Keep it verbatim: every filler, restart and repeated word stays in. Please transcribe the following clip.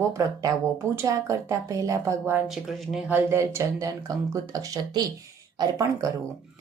પ્રગટાવવો. પૂજા કરતા પહેલા ભગવાન શ્રી કૃષ્ણને હળદર, ચંદન, કંકુ, અક્ષતથી અર્પણ કરવું.